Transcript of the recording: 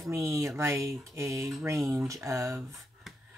Me like a range of